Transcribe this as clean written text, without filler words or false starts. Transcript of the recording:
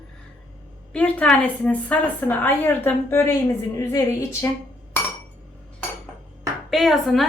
Bir tanesinin sarısını ayırdım böreğimizin üzeri için. Beyazını